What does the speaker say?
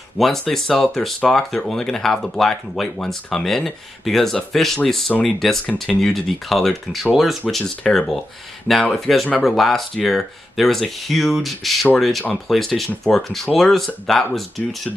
Once they sell out their stock, they're only going to have the black and white ones come in because officially Sony discontinued the colored controllers, which is terrible. Now, if you guys remember last year, there was a huge shortage on PlayStation 4 controllers. That was due to